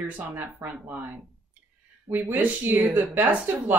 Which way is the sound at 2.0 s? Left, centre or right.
Right.